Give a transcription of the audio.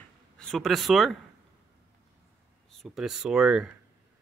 Supressor. Supressor.